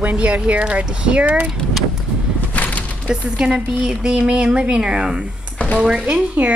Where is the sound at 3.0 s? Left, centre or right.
Centre.